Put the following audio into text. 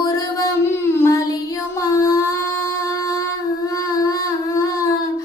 உருவம் அழியுமா?